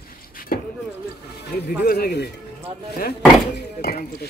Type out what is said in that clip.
Video আছে নাকি? হ্যাঁ।